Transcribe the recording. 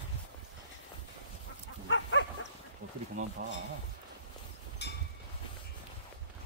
소리 그만 봐.